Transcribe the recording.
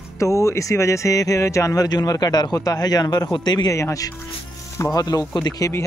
तो इसी वजह से फिर जानवर जुनवर का डर होता है। जानवर होते भी है यहाँ, बहुत लोगों को दिखे भी।